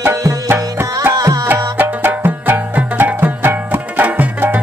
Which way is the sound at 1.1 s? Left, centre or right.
Right.